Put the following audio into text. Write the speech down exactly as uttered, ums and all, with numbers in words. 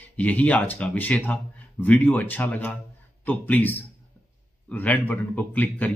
यही आज का विषय था। वीडियो अच्छा लगा तो please red button को क्लिक करिए।